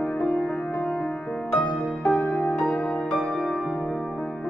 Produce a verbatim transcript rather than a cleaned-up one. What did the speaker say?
(no speech)